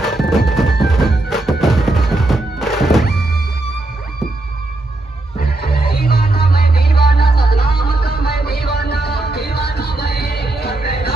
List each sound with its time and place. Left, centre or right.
0.0 s music: centre
5.4 s music: left